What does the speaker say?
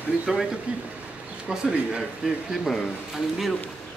अनि तपाईँ त्यो के कसरी केमा? अनि मेरो।